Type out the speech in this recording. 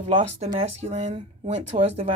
Lost the masculine, went towards divine.